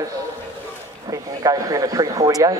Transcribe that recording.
If he can go through the 3:48.